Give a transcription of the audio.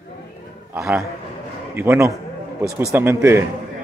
Ajá. Y bueno, pues justamente.